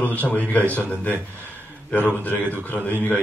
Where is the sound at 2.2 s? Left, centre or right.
Left.